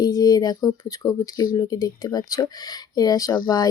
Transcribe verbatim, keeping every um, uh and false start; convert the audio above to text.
এই যে দেখো পুচকো পুচকিগুলোকে দেখতে পাচ্ছ, এরা সবাই।